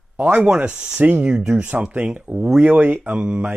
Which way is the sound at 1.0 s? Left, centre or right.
Right.